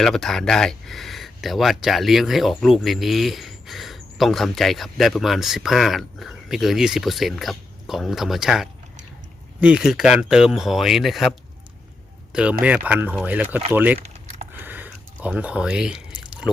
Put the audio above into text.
รับประทานได้ แต่ว่าจะเลี้ยงให้ออกลูกในนี้ ต้องทำใจครับได้ประมาณ 15 ไม่เกิน 20%ครับของธรรมชาติ นี่คือการเติมหอยนะครับ เติมแม่พันธุ์หอยแล้วก็ตัวเล็กของหอย